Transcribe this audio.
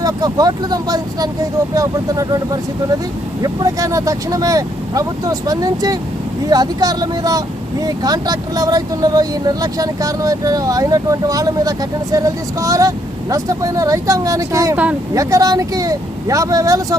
యొక్క కోట్లు సంపాదించడానికి ఇది ఉపయోగపడుతున్నటువంటి పరిస్థితి ఉన్నది. ఎప్పటికైనా తక్షణమే ప్రభుత్వం స్పందించి ఈ అధికారుల మీద, ఈ కాంట్రాక్టర్లు ఎవరైతే ఉన్నారో ఈ నిర్లక్ష్యానికి కారణం అయినటువంటి వాళ్ళ మీద కఠిన చర్యలు తీసుకోవాలి. నష్టపోయిన రైతాంగానికి ఎకరానికి 50,000.